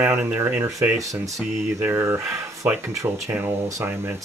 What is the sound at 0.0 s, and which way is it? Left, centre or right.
Speech, right.